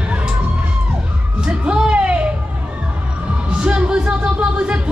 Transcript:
Vous êtes prêts? Je ne vous entends pas, vous êtes